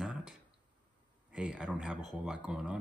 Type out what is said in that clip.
Not, hey, I don't have a whole lot going on.